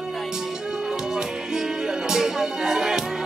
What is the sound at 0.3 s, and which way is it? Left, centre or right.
Music, right.